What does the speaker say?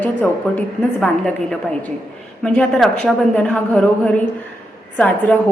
चौकटीतनंच बांधलं गेलं पाहिजे. म्हणजे आता रक्षाबंधन हा घरोघरी साजरा.